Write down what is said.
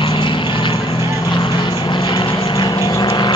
(no speech)